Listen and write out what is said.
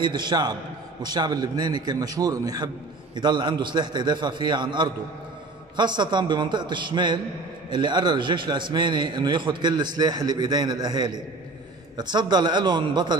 ايد الشعب، والشعب اللبناني كان مشهور انه يحب يضل عنده سلاح تيدافع فيه عن أرضه، خاصة بمنطقة الشمال اللي قرر الجيش العثماني انه ياخذ كل السلاح اللي بايدين الأهالي. تصدى لهم بطل.